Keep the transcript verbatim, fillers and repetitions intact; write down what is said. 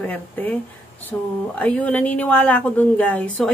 Swerte. So, ayun, naniniwala ako dun, guys. So,